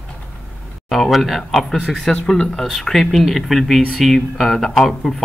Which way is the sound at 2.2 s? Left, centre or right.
Left.